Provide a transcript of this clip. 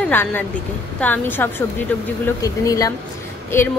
রান্নার দিকে। তো আমি সব সবজি টবজিগুলো কেটে নিলাম। এর।